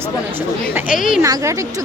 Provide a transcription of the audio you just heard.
1500। এই নাগরাটা একটু।